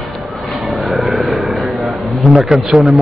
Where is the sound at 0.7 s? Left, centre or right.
Centre.